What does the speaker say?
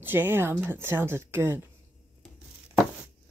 Jam. It sounded good.